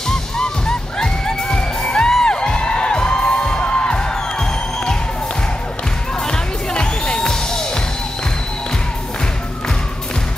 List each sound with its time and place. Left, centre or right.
0.1 s music: centre
6.2 s music: centre